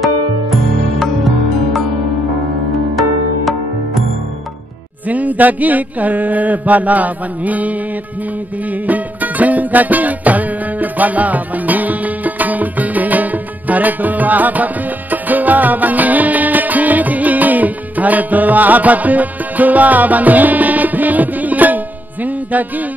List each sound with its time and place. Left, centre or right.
0.0 s music: centre
5.0 s a sound: right
8.6 s music: right